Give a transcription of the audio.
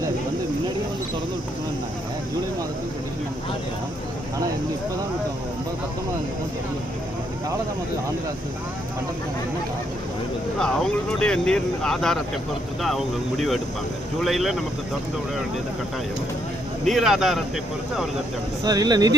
அது வந்து முன்னாடியே வந்து திறந்து விட்டுருக்கணும்னாங்க. ஜூலை மாதத்தில் சொல்லிட்டு நம்ம கொடுக்குறோம். ஆனால் இந்த இப்போ தான் 9 19ஆம் தேதி தான் திறந்து விட்டுருக்காங்க. காலதாமதம் ஆந்திர அரசு பண்ணுறதுக்கான என்ன காரணம்? அவங்களுடைய நீர் ஆதாரத்தை பொறுத்து தான் அவங்க முடிவு எடுப்பாங்க. ஜூலையில் நமக்கு திறந்து விட வேண்டியது கட்டாயம். நீர் ஆதாரத்தை பொறுத்து அவர்கள் தேர்ந்தெடுப்பாங்க. சார், இல்லை நிதி.